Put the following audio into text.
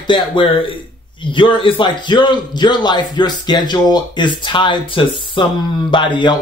That where it's like your life, your schedule is tied to somebody